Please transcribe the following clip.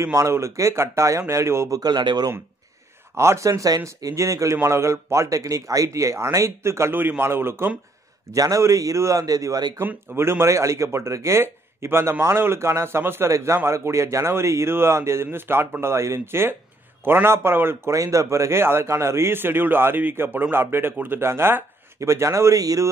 மாணவர்களுக்கு கட்டாயம் நேரடி வகுப்புகள் நடைபெறும். Arts and science, engineering கல்வி மாணவர்கள், பாலிடெக்னிக், ITI அனைத்து கல்லூரி மாணவர்களுக்கும் ஜனவரி 20ஆம் தேதி வரைக்கும் விடுமுறை அளிக்கப்பட்டிருக்கு. இப்போ அந்த மாணவர்களுக்கான செமஸ்டர் எக்ஸாம் வரக்கூடிய ஜனவரி 20ஆம் தேதியிலிருந்து ஸ்டார்ட் பண்ணுறதா இருந்துச்சு. கொரோனா பரவல் குறைந்த பிறகு அதற்கான ரீஷெடியூல்டு அறிவிக்கப்படும் அப்டேட்டை கொடுத்துட்டாங்க. இப்போ ஜனவரி 20.